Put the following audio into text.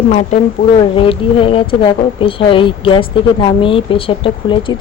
Mutton পুরো ready হয়ে গেছে। দেখো প্রেশার এই গ্যাস থেকে নামিয়েই প্রেশারটা খুলেছি।